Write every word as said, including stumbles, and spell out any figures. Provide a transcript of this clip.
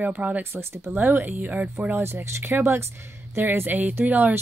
Products listed below. You earn four dollars in extra care bucks. There is a three dollars.